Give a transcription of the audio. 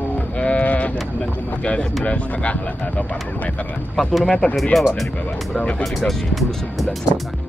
39,5 lah atau 40 meter lah. 40 meter dari bawah? Dari bawah. Kurang lebih 39,5.